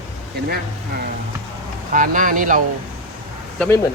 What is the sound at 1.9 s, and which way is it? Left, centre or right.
Speech, right.